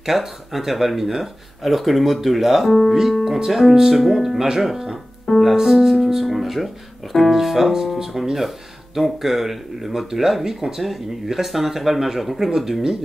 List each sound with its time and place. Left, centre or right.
0.0 s speech: centre
3.3 s speech: centre